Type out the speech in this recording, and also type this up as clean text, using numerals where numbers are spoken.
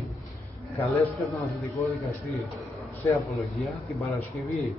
Καλέστηκε από τον αθλητικό δικαστή σε απολογία. Την Παρασκευή.